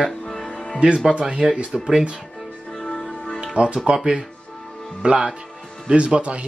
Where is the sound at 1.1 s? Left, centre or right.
Right.